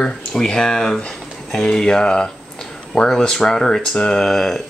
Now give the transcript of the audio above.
We have a wireless router. It's a